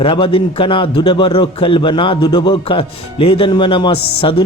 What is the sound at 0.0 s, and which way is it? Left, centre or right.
A man's voice, left.